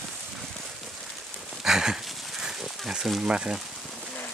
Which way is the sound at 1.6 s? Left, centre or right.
Centre.